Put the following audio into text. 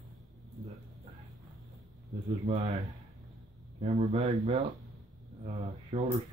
This is my camera bag belt, shoulder.